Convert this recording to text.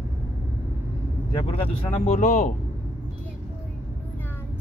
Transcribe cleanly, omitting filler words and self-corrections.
जयपुर का दूसरा नाम बोलो।